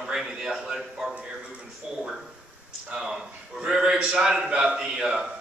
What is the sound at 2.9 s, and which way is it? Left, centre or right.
A man's voice, centre.